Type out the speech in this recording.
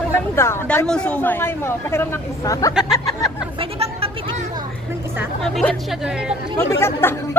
Ganda. Ang dami mong sungay. Sungay mo. Pahiram ng isa. Pwede bang mapitik ng isa? Mabigat siya, girl. Mabigat na.